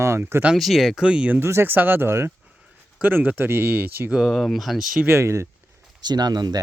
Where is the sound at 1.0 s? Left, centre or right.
Centre.